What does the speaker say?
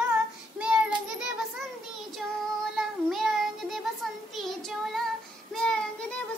मेरा रंग दे बसंती चोला, मेरा रंग दे बसंती चोला, मेरा रंग दे।